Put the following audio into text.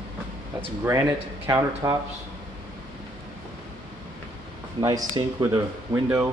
That's granite countertops. Nice sink with a window.